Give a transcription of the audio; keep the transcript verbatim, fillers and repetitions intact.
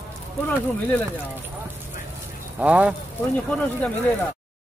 好长时间没来了呢？啊？我说你好长时间没来了。